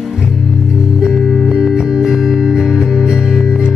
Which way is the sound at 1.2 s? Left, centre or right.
Centre.